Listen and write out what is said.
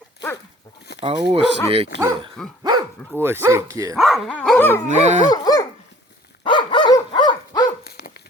А ось яке. Ось яке. Одне.